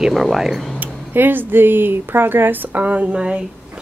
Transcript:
Get more wire. Here's the progress on my